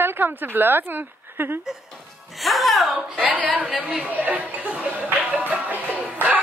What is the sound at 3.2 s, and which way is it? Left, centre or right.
Speech, right.